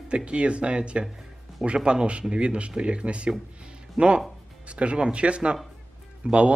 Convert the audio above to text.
Такие, знаете, уже поношенные, видно, что я их носил. Но, скажу вам честно, баллон.